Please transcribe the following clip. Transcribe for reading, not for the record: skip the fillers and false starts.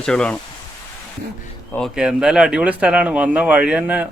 കാഴ്ചകൾ കാണാം. ഓക്കെ, എന്തായാലും അടിപൊളി സ്ഥലമാണ്. വന്ന വഴി തന്നെ.